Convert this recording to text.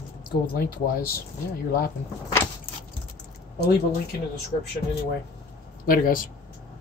Go lengthwise. Yeah, you're laughing. I'll leave a link in the description anyway. Later, guys.